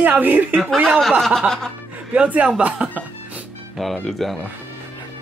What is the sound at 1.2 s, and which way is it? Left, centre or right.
Speech, centre.